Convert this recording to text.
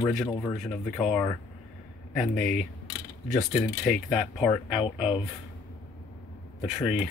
Original version of the car, and they just didn't take that part out of the tree.